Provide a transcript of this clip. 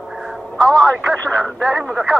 ama ay ka dee imika ka.